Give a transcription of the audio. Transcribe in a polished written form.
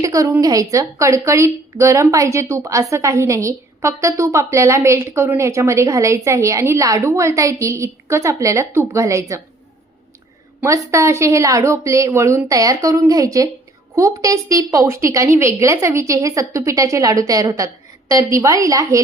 करून घ्यायचं. कडकडीत गरम पाहिजे तूप असं काही नाही, फक्त तूप आपल्याला मेल्ट करून याच्यामध्ये घालायचं आहे आणि लाडू वळता येतील इतकंच आपल्याला तूप घालायचं. मस्त असे हे लाडू आपले वळून तयार करून घ्यायचे. खूप टेस्टी, पौष्टिक आणि वेगळ्या चवीचे हे सत्तू पिठाचे लाडू तयार होतात. तर दिवाळीला हे